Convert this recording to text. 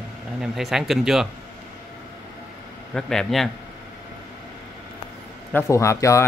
Anh em thấy sáng kinh chưa? Rất đẹp nha. Rất phù hợp cho.